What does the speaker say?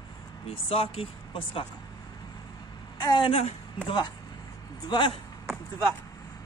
Visokih poskokov. 1, 2, 2, 2.